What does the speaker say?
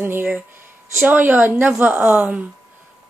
Here, showing y'all another.